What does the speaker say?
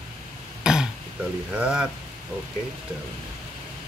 Kita lihat, oke, dalamnya.